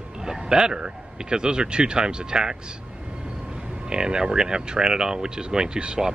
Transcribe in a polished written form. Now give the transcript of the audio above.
the better, because those are 2 times attacks. And now we're gonna have Pteranodon, which is going to swap